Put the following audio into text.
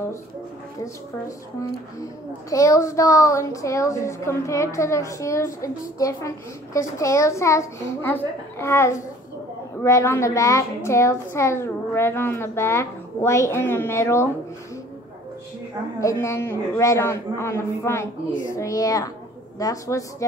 This first one, Tails doll and Tails is compared to their shoes, it's different because Tails has red on the back, Tails has red on the back, white in the middle, and then red on the front. So yeah, that's what's different.